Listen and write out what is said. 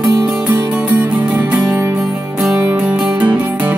(no speech)